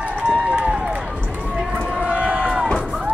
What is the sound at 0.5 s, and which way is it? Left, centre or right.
Run, centre.